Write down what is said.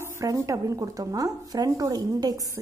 Front அப்படின்னு கொடுத்தோம்னா ஃப்ரண்ட்டோட index.